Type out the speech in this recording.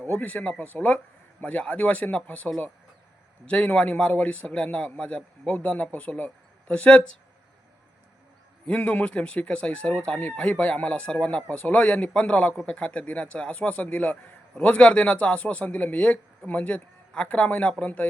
ओबीसींना फसवलं, माझ्या आदिवासींना फसवलं, जैन वाणी मारवाडी सगळ्यांना, माझ्या बौद्धांना फसवलं. तसेच हिंदू, मुस्लिम, शीख, ईसाई सर्वच आम्ही भाई भाई, आम्हाला सर्वांना फसवलं. यांनी 15 लाख रुपये खात्यात देण्याचं आश्वासन दिलं, रोजगार देण्याचं आश्वासन दिलं. मी एक म्हणजे 11 महिन्यापर्यंत.